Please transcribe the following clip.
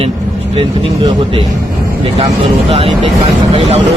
Strengthening होते, ते काम चालू होतं आणि ते काल सकाळी लावलं.